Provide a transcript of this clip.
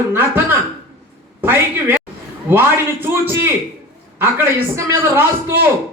నటన పైకి వాడిని చూచి అక్కడ ఇసుక మీద రాస్తూ.